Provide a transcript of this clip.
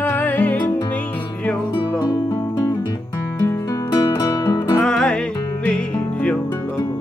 I need your love. I need your love.